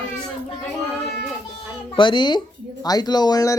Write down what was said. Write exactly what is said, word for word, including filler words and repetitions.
परी, आई तुला ओवाळणार.